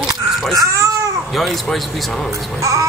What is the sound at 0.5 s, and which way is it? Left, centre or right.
Babbling, right.